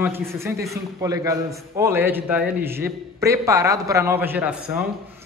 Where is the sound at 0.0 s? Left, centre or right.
Centre.